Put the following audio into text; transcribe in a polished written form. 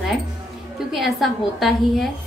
है, क्योंकि ऐसा होता ही है।